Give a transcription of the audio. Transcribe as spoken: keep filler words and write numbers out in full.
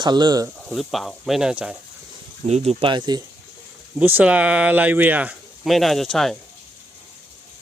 Color หรือเปล่าไม่แน่ใจ หรือดูป้ายสิ บุษราไลเวีย ไม่น่าจะใช่